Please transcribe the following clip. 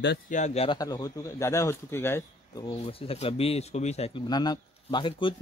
10 या 11 साल हो चुके, ज़्यादा हो चुके गाइस। तो वैसे साइकिल अभी इसको भी साइकिल बनाना बाकी कुछ।